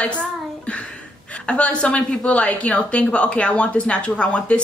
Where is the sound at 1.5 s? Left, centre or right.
Left.